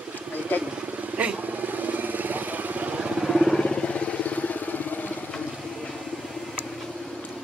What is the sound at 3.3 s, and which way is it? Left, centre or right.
Vehicle, centre.